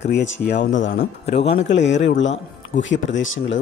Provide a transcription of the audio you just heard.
ക്രിയ ചെയ്യാവുന്നതാണ്. രോഗാണുക്കൾ ഏറെയുള്ള ഗുഹ്യപ്രദേശങ്ങൾ